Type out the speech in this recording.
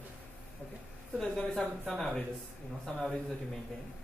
Okay, so there's going to be some averages, you know, some averages that you maintain.